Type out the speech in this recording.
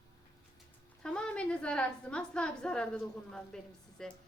Tamamen de zararsızım. Asla bir zararda dokunmam benim size.